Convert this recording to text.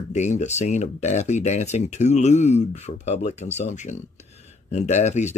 Deemed a scene of Daffy dancing too lewd for public consumption. And Daffy's